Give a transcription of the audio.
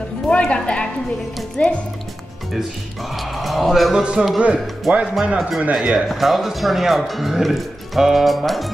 Before I got the activator, because this is, oh, that looks so good. Why is mine not doing that yet? Kyle's is turning out good. Mine's